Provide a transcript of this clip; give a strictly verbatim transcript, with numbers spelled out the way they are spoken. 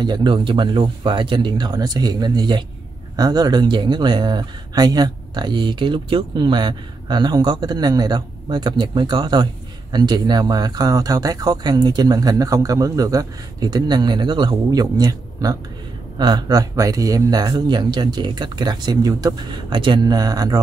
Dẫn đường cho mình luôn, và ở trên điện thoại nó sẽ hiện lên như vậy. Đó, rất là đơn giản, rất là hay ha. Tại vì cái lúc trước mà à, nó không có cái tính năng này đâu, mới cập nhật mới có thôi. Anh chị nào mà thao tác khó khăn như trên màn hình nó không cảm ứng được á, thì tính năng này nó rất là hữu dụng nha. Đó. À, rồi vậy thì em đã hướng dẫn cho anh chị cách cài đặt xem YouTube ở trên Android.